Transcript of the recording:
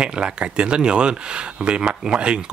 Hẹn là cải tiến rất nhiều hơn về mặt ngoại hình.